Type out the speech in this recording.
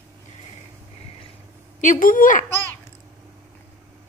有布布啊！